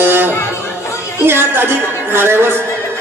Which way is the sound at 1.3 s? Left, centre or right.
Right.